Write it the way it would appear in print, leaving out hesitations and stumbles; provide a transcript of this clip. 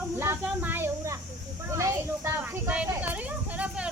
હું તો માં એવું રાખું છું પણ આ લોકો તાપસી કર્યું બરાબર.